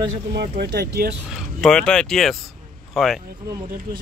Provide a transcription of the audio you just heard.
হৈছে তোমাৰ Toyota এটিঅ'ছ। Toyota এটিঅ'ছ, হয়। এইখনৰ মডেলটো হৈছে।